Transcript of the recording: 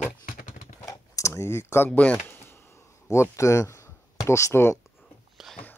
И как бы вот то, что.